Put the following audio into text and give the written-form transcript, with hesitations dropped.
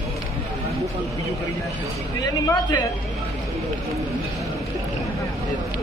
એની માથે.